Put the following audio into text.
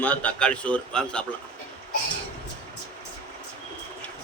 தக்காளி சோறு வாங்க சாப்பிடலாம்.